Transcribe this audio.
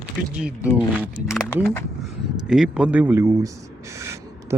Підійду, підійду і подивлюсь.